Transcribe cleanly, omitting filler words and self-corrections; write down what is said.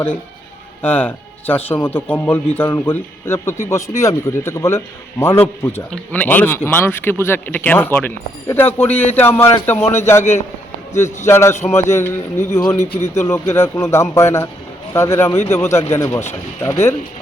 হ্যাঁ, 400 মতো কম্বল বিতরণ করি। এটা প্রতি বছরই আমি করি। এটাকে বলে মানব পূজা। মানে এই মানুষকে পূজা এটা কেন করেন? এটা করি, এটা আমার একটা মনে জাগে যে যারা সমাজের নিরীহ নিপীড়িত লোকেরা কোনো দাম পায় না, তাদের আমি দেবতা জ্ঞানে বসাই, তাদের।